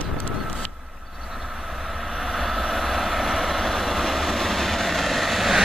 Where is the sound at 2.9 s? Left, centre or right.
Centre.